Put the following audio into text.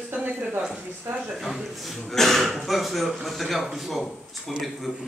Представник редакції скаже. По-перше, матеріал пішов з поміткою.